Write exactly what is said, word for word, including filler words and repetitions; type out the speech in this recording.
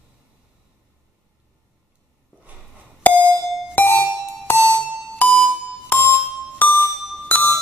(no speech)